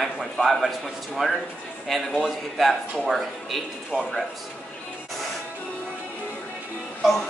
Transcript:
9.5, I just went to 200, and the goal is to hit that for 8 to 12 reps. Oh.